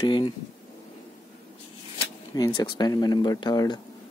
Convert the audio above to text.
Means experiment number third.